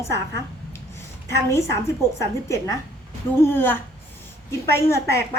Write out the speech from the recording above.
ศาคะ ทางนี้36 37นะ ดูเหงื่อ กินไปเหงื่อแตกไป